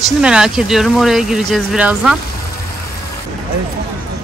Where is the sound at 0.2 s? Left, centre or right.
Centre.